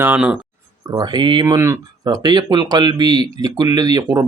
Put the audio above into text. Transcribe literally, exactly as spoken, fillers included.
റഹീമുൻ റഖീഖുൽ ഖൽബി ലിക്കുല്ലി.